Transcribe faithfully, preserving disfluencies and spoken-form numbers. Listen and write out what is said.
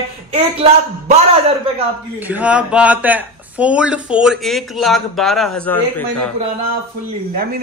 एक लाख बारह हजार रुपए का आपके लिए। क्या बात है, फोल्ड फोर एक लाख बारह हजार। एक महीने पुराना, फुल्ली।